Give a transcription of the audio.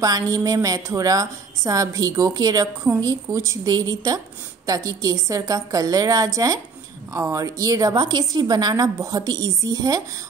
पानी में मैं थोड़ा सा भिगो के रखूँगी कुछ देरी तक, ताकि केसर का कलर आ जाए। और ये रवा केसरी बनाना बहुत ही इजी है।